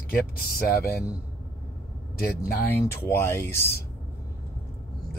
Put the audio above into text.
Skipped 7, did 9 twice.